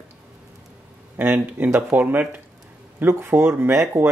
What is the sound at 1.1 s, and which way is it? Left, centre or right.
Speech, right.